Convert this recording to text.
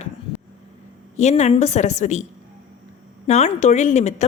என் அன்பு சரஸ்வதி, நான் தொழில் நிமித்தம்.